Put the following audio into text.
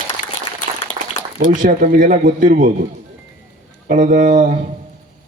ಬಹುಶಃ ತಮಗೆಲ್ಲ ಗೊತ್ತಿರ್ಬೋದು, ಕಳೆದ